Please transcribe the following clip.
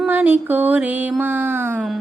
అని కోరేమా.